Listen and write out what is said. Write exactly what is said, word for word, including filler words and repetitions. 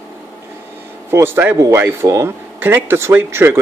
For a stable waveform, connect the sweep trigger.